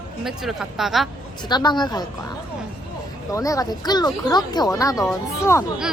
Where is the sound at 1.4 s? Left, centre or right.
Centre.